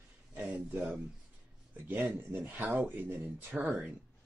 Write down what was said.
And again, and then how, and then in turn,